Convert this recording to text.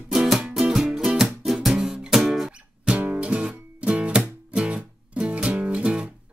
(no speech)